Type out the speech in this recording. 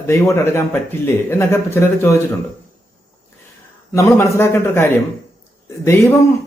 ദൈവമായിട്ട് അടുക്കാൻ പറ്റില്ലേ എന്നൊക്കെ ചിലർ ചോദിച്ചിട്ടുണ്ട്. നമ്മൾ മനസ്സിലാക്കേണ്ട ഒരു കാര്യം, ദൈവം